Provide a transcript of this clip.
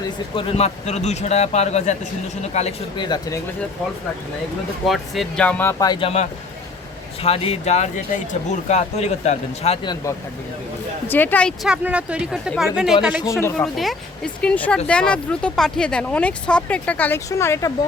Receive করবেন মাত্র 200 টাকা পার গজে। এত সুন্দর সুন্দর কালেকশন পেয়ে যাচ্ছেন। এগুলোর সাথে ফলস লাগবে না, এগুলোতে কট সেট, জামা, পায়জামা, শাড়ি, যার যেটা ইচ্ছা, বুরকা তৈরি করতে পারবেন। 3.5 হাত বড় থাকবে কিন্তু এগুলো। যেটা ইচ্ছা আপনারা তৈরি করতে পারবেন এই এগুলো কিন্তু অনেক সুন্দর কাপড়। কালেকশনগুলো দিয়ে। স্ক্রিনশট দেন আর দ্রুত পাঠিয়ে দেন। অনেক সফট একটা কালেকশন, আর এটা।